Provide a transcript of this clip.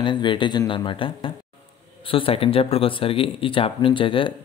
అనేది వెయిటేజ్ ఉందన్నమాట. So second చాప్టర్కి వచ్చేసరికి ఈ చాప్టర్ నుంచి అయితే